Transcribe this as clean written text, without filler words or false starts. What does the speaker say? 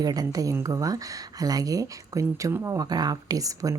ఉల్లిగడ్డంతా ఇంగువ, అలాగే కొంచెం ఒక half tea spoon.